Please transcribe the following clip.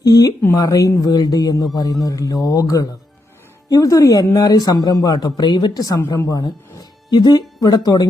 ഈ marine world എന്ന് പറയുന്ന ഒരു ലോകമുള്ളത്. ഇവിടുത്തെ ഒരു NRI സംരംഭമാട്ടോ, പ്രൈവറ്റ് സംരംഭമാണ് ഇത്. ഇവിടെ തുടങ്ങി.